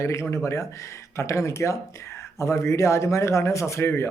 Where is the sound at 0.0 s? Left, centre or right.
Left.